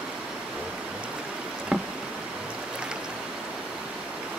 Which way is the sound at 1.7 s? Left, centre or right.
Centre.